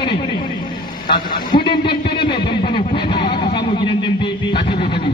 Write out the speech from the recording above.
Kudin dambe na mai dambe ne, ko nawa aka samu gidan dambe. Ta ce bai sani.